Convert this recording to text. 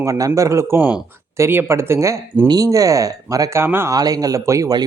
உங்கள் நண்பர்களுக்கும் தெரியப்படுத்துங்க. நீங்கள் மறக்காமல் ஆலயங்களில் போய் வழி.